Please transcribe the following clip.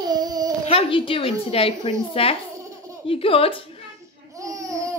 How you doing today, princess? You good?